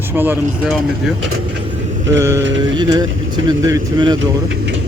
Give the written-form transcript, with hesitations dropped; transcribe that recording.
Çalışmalarımız devam ediyor. Yine bitimine doğru.